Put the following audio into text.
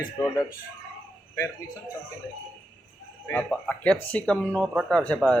Products. Pear something like. આ કેપ્સિકમનો પ્રકાર છે ભાઈ.